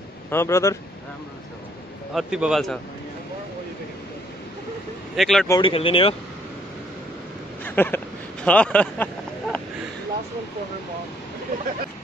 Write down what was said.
Brother, अति बवाल छ। एक लट पौडी खेलिदिने हो।